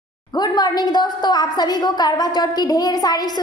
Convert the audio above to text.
Good morning दोस्तों, आप सभी को करवा चौथ की ढेर सारी।